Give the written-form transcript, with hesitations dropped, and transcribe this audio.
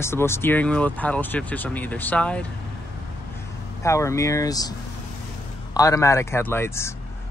Adjustable steering wheel with paddle shifters on either side, power mirrors, automatic headlights.